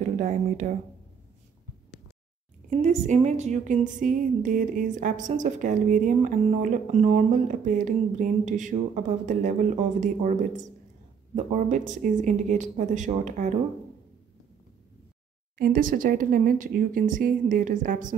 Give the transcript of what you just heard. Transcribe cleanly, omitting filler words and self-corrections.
Diameter. In this image, you can see there is absence of calvarium and normal appearing brain tissue above the level of the orbits. The orbits is indicated by the short arrow. In this sagittal image, you can see there is absence